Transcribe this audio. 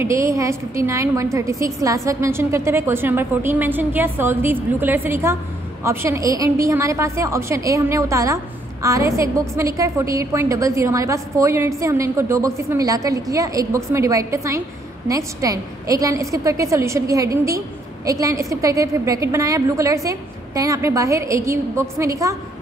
Day #59136 class work mention करते हुए question number 14 mention किया। Solve these blue colour से लिखा। Option A and B हमारे पास है। ऑप्शन ए हमने उतारा, RS एक बॉक्स में लिखा है 48.00। हमारे पास 4 यूनिट से हमने इनको दो बॉक्सेस में मिलाकर लिख लिया, एक बॉक्स में डिवाइड का साइन। नेक्स्ट 10, एक लाइन स्किप करके सोल्यूशन की हेडिंग दी, एक लाइन स्किप करके फिर ब्रैकेट बनाया ब्लू कलर से, 10 आपने बाहर एक ही बॉक्स में लिखा।